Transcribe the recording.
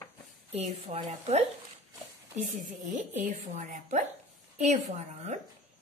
A for apple. This is A, A for apple, A for ant.